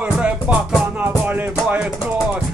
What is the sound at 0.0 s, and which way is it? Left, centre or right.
Music, centre.